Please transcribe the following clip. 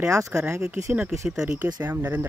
प्रयास कर रहे हैं कि किसी न किसी तरीके से हम नरेंद्र।